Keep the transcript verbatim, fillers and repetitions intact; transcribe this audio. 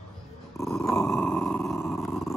(no speech)